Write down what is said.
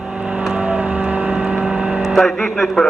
Та здійснюють.